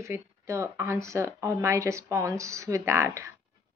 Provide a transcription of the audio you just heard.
With the answer or my response with that.